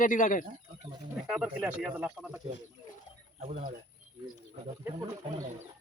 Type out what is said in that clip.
একটা আবার খেলে আসি, লাস্ট।